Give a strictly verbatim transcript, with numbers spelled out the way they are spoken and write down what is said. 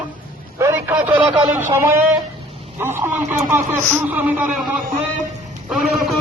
পরীক্ষা চলাকালীন সময়ে স্কুল ক্যাম্পাসে দুশো মিটারের মধ্যে কোন রকম।